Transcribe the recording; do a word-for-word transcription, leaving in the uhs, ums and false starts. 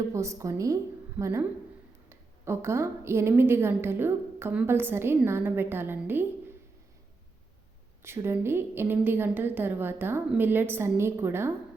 పోసుకొని మనం ఒక ఎనిమిది గంటలు కంపల్సరీ నానబెట్టాలండి. చూడండి, ఎనిమిది గంటల తర్వాత మిల్లెట్స్ అన్నీ కూడా.